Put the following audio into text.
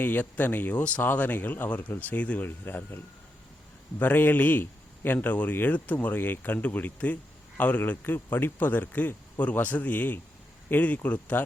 எத்தனையோ சாதனைகள் அவர்கள் செய்து வருகிறார்கள். பிரெய்லி என்ற ஒரு எழுத்து முறையை கண்டுபிடித்து அவர்களுக்கு படிப்பதற்கு ஒரு வசதியை எழுதி கொடுத்தார்.